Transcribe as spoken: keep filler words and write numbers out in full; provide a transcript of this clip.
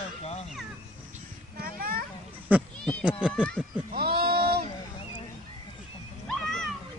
Mama?